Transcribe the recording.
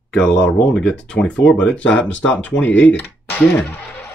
Got a lot of rolling to get to 24, but it happened to stop in 28 again.